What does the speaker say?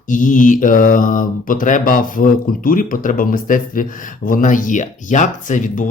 І потреба в культурі, потреба в мистецтві, вона є. Як це відбувається?